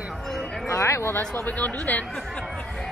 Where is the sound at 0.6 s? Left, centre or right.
Left.